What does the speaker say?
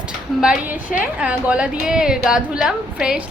বাড়ি এসে গলা দিয়ে গা ধুলাম, ফ্রেশ।